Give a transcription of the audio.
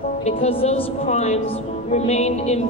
Because those crimes remain.